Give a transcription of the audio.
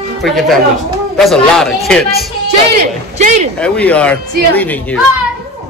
Freaking families. That's a lot of kids. Jaden! Jaden! And we are leaving here.